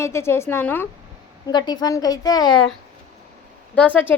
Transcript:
అయితే చేసినాను. ఇంకా టిఫిన్కి అయితే దోశ.